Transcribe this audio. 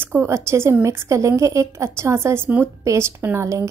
इसको अच्छे से मिक्स कर लेंगे, एक अच्छा सा स्मूथ पेस्ट बना लेंगे।